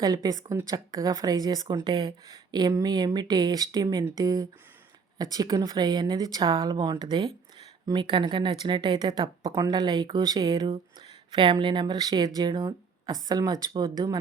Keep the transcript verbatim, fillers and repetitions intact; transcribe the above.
కలిపేసుకుని చక్కగా ఫ్రై చేసుకుంటే ఎమ్మి ఎమ్మి టేస్టీ మెంతి చికెన్ ఫ్రై అనేది చాలా బాగుంటుంది. మీకు కనుక నచ్చినట్టయితే తప్పకుండా like, share, family member share చేయడం అస్సలు మర్చిపోవద్దు.